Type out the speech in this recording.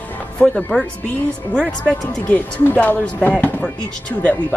For the Burt's Bees, we're expecting to get $2 back for each two that we buy.